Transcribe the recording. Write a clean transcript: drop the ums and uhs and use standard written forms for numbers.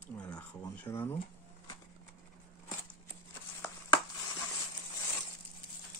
ולאחרון שלנו.